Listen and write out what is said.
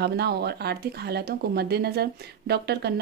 भावनाओं और आर्थिक हालातों को मद्देनजर डॉक्टर।